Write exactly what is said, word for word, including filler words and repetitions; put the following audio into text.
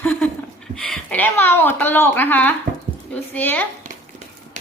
ไม่ได้มาโหมดตลกนะคะ ดูซิ